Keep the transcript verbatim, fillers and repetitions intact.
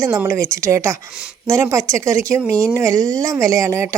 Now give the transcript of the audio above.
നമ്മൾ വെച്ചിട്ട് കേട്ടോ. അന്നേരം പച്ചക്കറിക്കും മീനിനും എല്ലാം വിലയാണ് കേട്ടോ.